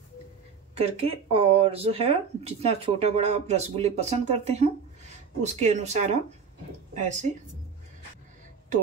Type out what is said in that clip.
करके, और जो है जितना छोटा बड़ा आप रसगुल्ले पसंद करते हो उसके अनुसार आप ऐसे।